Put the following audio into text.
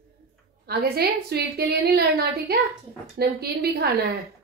आगे से स्वीट के लिए नहीं लड़ना, ठीक है? नमकीन भी खाना है।